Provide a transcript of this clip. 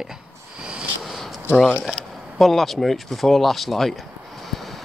Right, one last mooch before last light.